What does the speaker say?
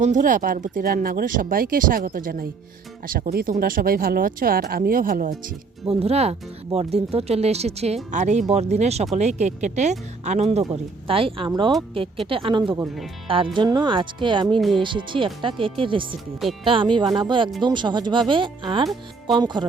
বন্ধুরা, পার্বতী রান্নাঘরে সবাইকে স্বাগত জানাই। আশা করি তোমরা সবাই ভালো আছো আর আমিও ভালো আছি। বন্ধুরা, বড়দিন তো চলে এসেছে, আর এই বড়দিনে সকলেই কেক কেটে আনন্দ করি, তাই আমরাও কেক কেটে আনন্দ করব। তার জন্য আজকে আমি নিয়ে এসেছি একটা কেকের রেসিপি। কেকটা আমি বানাবো একদম সহজভাবে আর কম খরচ।